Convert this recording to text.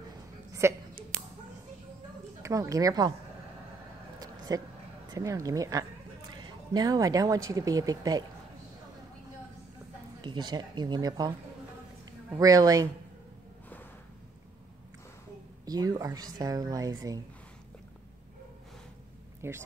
Sit. Come on, give me your paw. Sit. Sit down. Give me. No, I don't want you to be a big baby. You can shut. You can give me a paw. Really? You are so lazy. You're so.